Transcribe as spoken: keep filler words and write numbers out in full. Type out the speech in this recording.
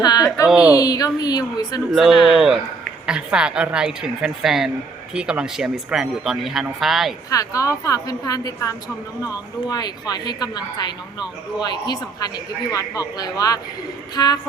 ค่ะก็มีก็มีหุยสนุกสนาน โลดอ่ะฝากอะไรถึงแฟนๆ ที่กำลังเชียร์มิสแกรนด์อยู่ตอนนี้ฮะน้องฝ้าย ค่ะก็ฝากแฟนๆติดตามชมน้องๆด้วย คอยให้กำลังใจน้องๆด้วย ที่สำคัญอย่างที่พี่วัดบอกเลยว่า ถ้าคน